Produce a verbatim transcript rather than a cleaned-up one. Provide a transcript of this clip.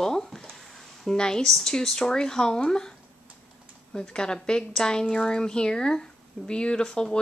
Nice two-story home. We've got a big dining room here, beautiful wood.